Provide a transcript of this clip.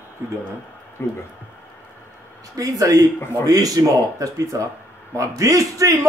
Chiudiamo, eh. Luca. Spizzali! Bravissimo! Te spizzala. Bravissimo!